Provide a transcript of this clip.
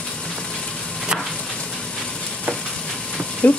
Oops.